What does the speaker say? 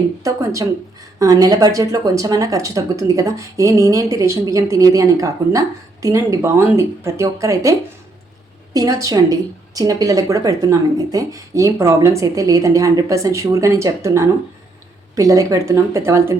ఎంతో కొంచెం నెల బడ్జెట్లో కొంచెమైనా ఖర్చు తగ్గుతుంది కదా. నేనేంటి రేషన్ బియ్యం తినేది అని కాకుండా తినండి, బాగుంది. ప్రతి ఒక్కరైతే తినొచ్చు అండి. చిన్నపిల్లలకు కూడా పెడుతున్నాం మేమైతే. ఏం ప్రాబ్లమ్స్ అయితే లేదండి. 100% షూర్గా నేను చెప్తున్నాను. పిల్లలకి పెడుతున్నాం, పెద్దవాళ్ళు.